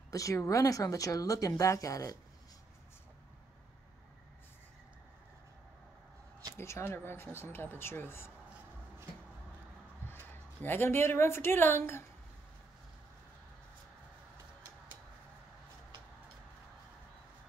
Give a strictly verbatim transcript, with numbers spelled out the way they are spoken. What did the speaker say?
But you're running from it, but you're looking back at it. You're trying to run from some type of truth. You're not gonna be able to run for too long.